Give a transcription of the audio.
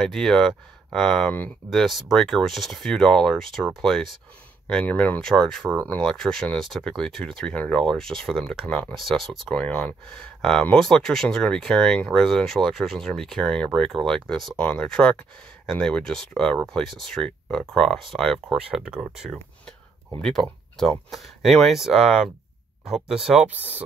Idea, this breaker was just a few dollars to replace, and your minimum charge for an electrician is typically $200 to $300 just for them to come out and assess what's going on. Most electricians are going to be carrying, residential electricians are going to be carrying a breaker like this on their truck, and they would just replace it straight across. I, of course, had to go to Home Depot. So anyways, hope this helps.